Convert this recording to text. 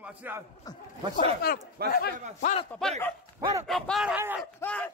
Para, para, para, para, para, para.